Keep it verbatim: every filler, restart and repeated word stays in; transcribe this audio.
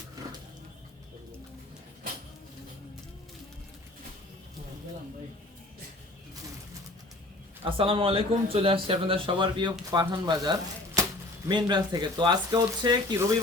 আসসালামু আলাইকুম, চলে আসছি আপনাদের সবার প্রিয় পাঠান বাজার মেইন ব্রাঞ্চ থেকে। তো আজকে হচ্ছে কি রবিবার।